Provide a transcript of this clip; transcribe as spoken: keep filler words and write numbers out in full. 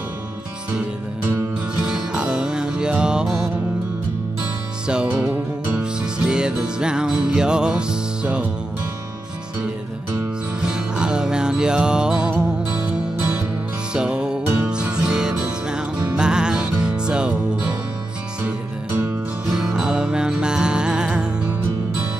She slithers all around your soul. She slithers round your soul. She slithers all around your soul. She slithers round my soul. She slithers all around my.